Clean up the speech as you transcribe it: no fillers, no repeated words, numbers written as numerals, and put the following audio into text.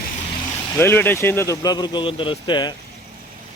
Railway ಸ್ಟೇಷನಿಂದ ದೊಡ್ಡಬಳ್ಳಾಪುರಕ್ಕೆ ಹೋಗುವಂಥ ರಸ್ತೆ.